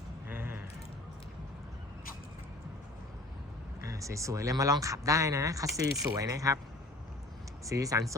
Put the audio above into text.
สวยๆเลยมาลองขับได้นะคัสซีสวยนะครับ สีสันส